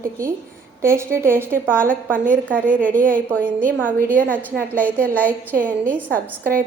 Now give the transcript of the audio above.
Tasty tasty palak paneer curry ready అయిపోయింది. మా video నచ్చినట్లయితే లైక్ చేయండి, సబ్స్క్రైబ్.